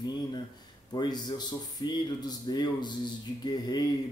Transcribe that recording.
Divina, pois eu sou filho dos deuses, de guerreiros.